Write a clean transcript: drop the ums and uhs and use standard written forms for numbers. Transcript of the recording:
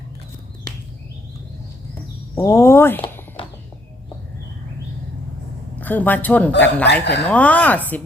โอ้ย คือมาชนกันหลายแท้เนาะสิ